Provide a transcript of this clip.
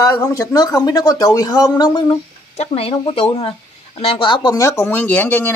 Không xịt nước không biết nó có chùi không, nó không biết nữa. Chắc này nó không có chùi nè. Anh em coi ốc bơm nhớt còn nguyên vẹn cho nghe.